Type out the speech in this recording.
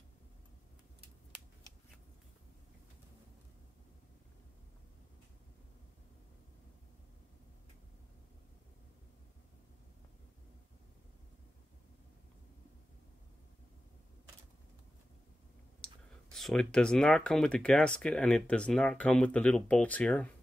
So it does not come with the gasket, and it does not come with the little bolts here.